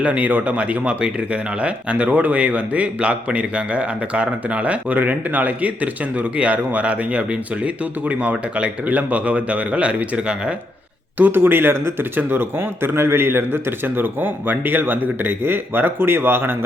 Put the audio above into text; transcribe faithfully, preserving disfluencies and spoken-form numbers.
நீரோட்டம் அதிகமாக போயிட்டு இருக்கிறதுனால அந்த ரோடுவே வந்து பிளாக் பண்ணியிருக்காங்க. அந்த காரணத்தினால ஒரு ரெண்டு நாளைக்கு திருச்செந்தூருக்கு யாரும் வராதீங்க அப்படின்னு சொல்லி தூத்துக்குடி மாவட்ட கலெக்டர் இளம் பகவத் அவர்கள் அறிவிச்சிருக்காங்க. தூத்துக்குடியிலிருந்து திருச்செந்தூருக்கும் திருநெல்வேலியிலிருந்து திருச்செந்தூருக்கும் வண்டிகள் வந்துகிட்டு இருக்கு. வரக்கூடிய வாகனங்கள்.